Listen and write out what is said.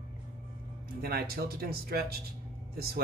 And then I tilted and stretched this way.